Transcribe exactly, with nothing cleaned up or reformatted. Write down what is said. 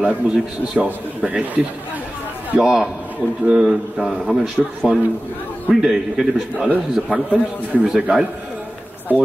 Live-Musik ist ja auch berechtigt. Ja, und äh, da haben wir ein Stück von Green Day, die kennt ihr bestimmt alle, diese Punkband, die finde ich sehr geil.